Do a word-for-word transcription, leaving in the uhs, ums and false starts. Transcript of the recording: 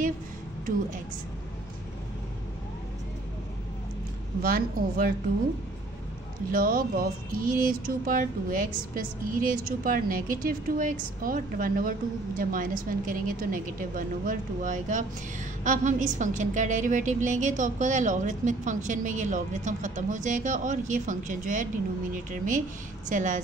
Two x. One over two log of e raise to power two x plus e raise to power negative two x और one over to जब minus one करेंगे तो negative one over to आएगा। अब हम इस function का derivative लेंगे तो आपको पता है लॉगरिथमिक फंक्शन में ये लॉगरिथम ख़त्म हो जाएगा और ये फंक्शन जो है डिनोमिनेटर में चला।